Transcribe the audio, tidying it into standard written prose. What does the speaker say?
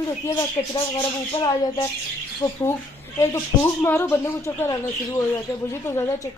होती है ना, कचरा वगैरह वो ऊपर आ जाता है। वो फूक, एक तो फूक मारो बंदे को चक्कर आना शुरू हो जाता है। मुझे तो ज़्यादा चक्कर।